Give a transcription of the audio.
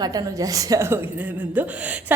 ಕಾಟನೂ ಜಾಸ್ತಿ ಆಗೋಗಿದೆ ನಂದು.